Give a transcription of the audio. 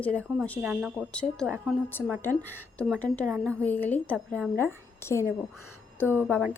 যে দেখো মাসি রান্না করছে, তো এখন হচ্ছে মাটন। তো মাটনটা রান্না হয়ে গেলেই তারপরে আমরা খেয়ে নেব। তো বাবানকে।